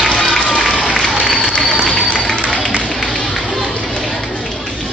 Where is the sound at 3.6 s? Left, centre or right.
Left.